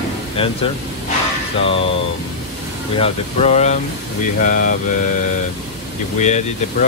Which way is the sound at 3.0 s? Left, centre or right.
Left.